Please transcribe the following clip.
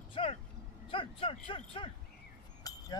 2, 2, 2, 2, 2.